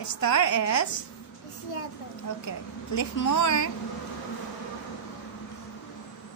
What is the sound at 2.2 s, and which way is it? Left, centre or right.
Speech, left.